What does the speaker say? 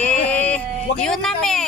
Yun na me.